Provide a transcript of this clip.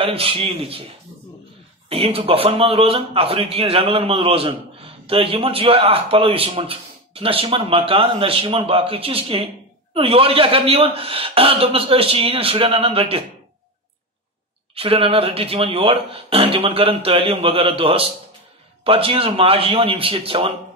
کرٕنۍ چھُیی نہٕ کینٛہہ۔ یِم چھِ گۄپھن منٛز روزان، افریقی جنگلن منٛز روزان، تہٕ یِمن چھُ یِہوے اکھ پلو یُس یِمن چھُ، نہ چھِ یِمن مکان، نہ چھِ یِمن باقٕے چیٖز کِہیٖنۍ۔ یور کیٛاہ کرنہِ یِوان؟ دوٚپنس، أسۍ چھِ یِہنٛدٮ۪ن شُرٮ۪ن انان رٔٹِتھ، شُرٮ۪ن انان رٔٹِتھ یِمن یور، تِمن کران تعلیٖم وغیرہ دۄہس۔ پتہٕ چھِ یِہنٛز ماجہِ یِوان، یِم چھِ ییٚتہِ کھٮ۪وان۔